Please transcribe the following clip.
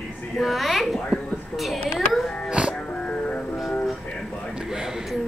1, 2,